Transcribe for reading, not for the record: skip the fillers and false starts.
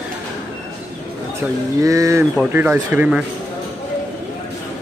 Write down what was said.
अच्छा, ये imported ice cream है।